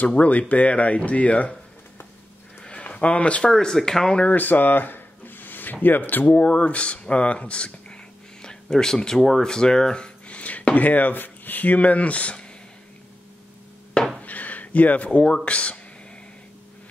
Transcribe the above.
A really bad idea. As far as the counters, you have dwarves. There's some dwarves there. You have humans. You have orcs.